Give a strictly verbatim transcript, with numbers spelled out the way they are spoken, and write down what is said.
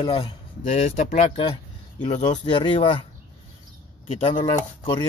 La, de esta placa y los dos de arriba, quitando las corrientes.